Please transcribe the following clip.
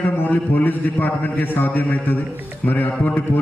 Only police డిపార్ట్మెంట్కే సాధ్యమవుతుంది. మరి అటువంటి